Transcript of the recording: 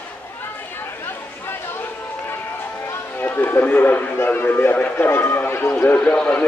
Het is van Meerwijk die daar weer meer, dat kan ook niet anders doen. Zo.